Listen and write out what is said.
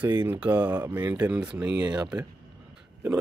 से इनका मेंटेनेंस नहीं है यहाँ पे।